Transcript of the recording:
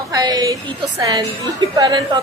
Kay Tito Sandy. Parang.